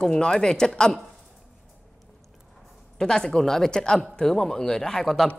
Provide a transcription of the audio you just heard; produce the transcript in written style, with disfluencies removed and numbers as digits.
Cùng nói về chất âm. Chúng ta sẽ cùng nói về chất âm, thứ mà mọi người rất hay quan tâm.